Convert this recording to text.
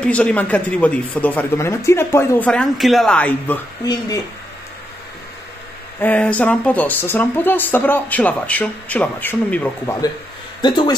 Episodi mancanti di What If devo fare domani mattina e poi devo fare anche la live. Quindi sarà un po' tosta, sarà un po' tosta, però ce la faccio, non vi preoccupate. Detto questo,